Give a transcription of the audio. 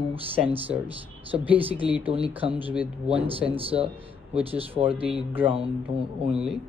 Sensors. So basically it only comes with one sensor, which is for the ground only.